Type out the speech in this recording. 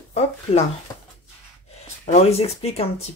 Hop là. Alors, ils expliquent un petit